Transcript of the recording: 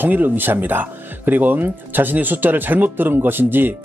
종이를 응시합니다. 그리고 자신이 숫자를 잘못 들은 것인지.